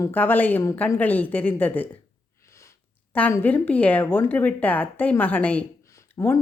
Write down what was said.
கவலையும் கண்களில் தெரிந்தது. தான் விரும்பிய ஒன்றுவிட்ட அத்தை மகனை முன்